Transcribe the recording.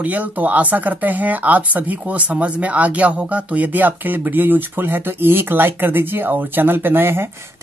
तो आशा करते हैं आप सभी को समझ में आ गया होगा। तो यदि आपके लिए वीडियो यूजफुल है तो एक लाइक कर दीजिए और चैनल पे नए हैं।